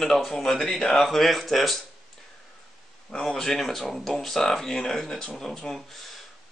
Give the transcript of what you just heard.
En dan volgens mij 3 dagen weer getest. Maar helemaal geen zin in met zo'n dom staafje in je neus. Net zo'n.